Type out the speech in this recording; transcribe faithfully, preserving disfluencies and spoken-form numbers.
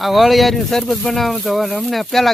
આ વળિયારીનું શરબત બનાવવાનું તો અમને પેલા.